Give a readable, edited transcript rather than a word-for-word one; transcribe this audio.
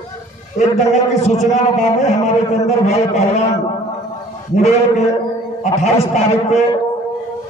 एक दंगल की सूचना बता दें, हमारे उपेंद्र भाई पहलवान मुड़ेल के 28 तारीख को।